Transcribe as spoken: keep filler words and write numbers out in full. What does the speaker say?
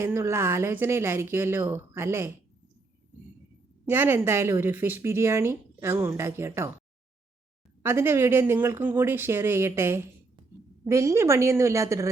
എന്നുള്ള ആലോചനയിലായിരിക്കുമല്ലോ, അല്ലേ? ഞാൻ എന്തായാലും ഒരു ഫിഷ് ബിരിയാണി അങ്ങ് ഉണ്ടാക്കി കേട്ടോ. അതിന്റെ വീഡിയോ നിങ്ങൾക്കും കൂടി ഷെയർ ചെയ്യട്ടെ. വലിയ പണിയൊന്നും ഇല്ലാത്തൊരു.